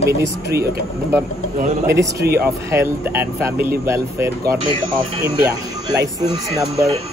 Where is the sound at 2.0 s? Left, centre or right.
Right.